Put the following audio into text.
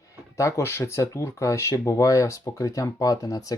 Також ця турка ще буває з покриттям патина. Це